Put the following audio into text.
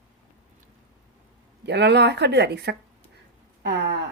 เดี๋ยวเรารอให้เขาเดือดอีกสัก